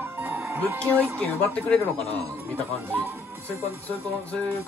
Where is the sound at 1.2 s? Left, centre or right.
Centre.